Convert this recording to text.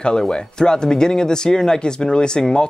colorway. Throughout the beginning of this year, Nike has been releasing multiple